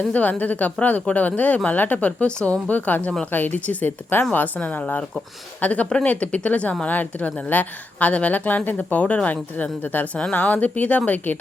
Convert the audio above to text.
வந்ததுக்கப்புறம் அது கூட வந்து மல்லாட்டை பருப்பு, சோம்பு, காஞ்ச மிளகாய் இடித்து சேர்த்துப்பேன், வாசனை நல்லாயிருக்கும். அதுக்கப்புறம் நேற்று பித்தளை ஜாமான்லாம் எடுத்துகிட்டு வந்தேன்ல, அதை விளக்கலான்ட்டு இந்த பவுடர் வாங்கிட்டு வந்து தர சொன்னேன். நான் வந்து பீதாம்பரி கேட்டு.